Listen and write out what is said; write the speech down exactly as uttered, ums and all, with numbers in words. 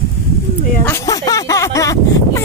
Ayan.